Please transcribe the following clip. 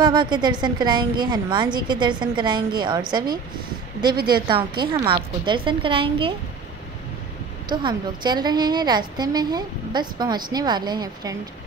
बाबा के दर्शन कराएंगे, हनुमान जी के दर्शन कराएंगे और सभी देवी देवताओं के हम आपको दर्शन कराएंगे। तो हम लोग चल रहे हैं, रास्ते में हैं, बस पहुंचने वाले हैं फ्रेंड।